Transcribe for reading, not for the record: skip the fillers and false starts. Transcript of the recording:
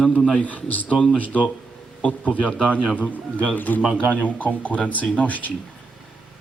Na ich zdolność do odpowiadania wymaganiom konkurencyjności.